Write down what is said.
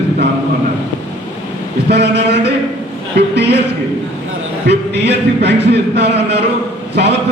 ఇస్తాను అన్నారు. ఇస్తానన్నారండి. 50 ఇయర్స్కి పెన్షన్ ఇస్తానన్నారు. సంవత్సరం.